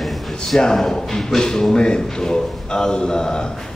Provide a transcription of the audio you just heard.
Siamo in questo momento alla